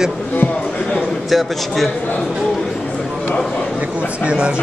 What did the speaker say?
Тяпочки, якутские ножи.